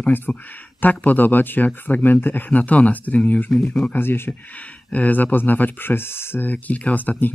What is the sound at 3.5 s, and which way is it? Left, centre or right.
Speech, centre.